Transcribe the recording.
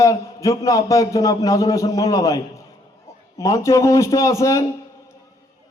যুগ্ম আহ্বায়ক জনাব নাজরুল হোসেন মোল্লা ভাই। মঞ্চে উপবিষ্ট আছেন।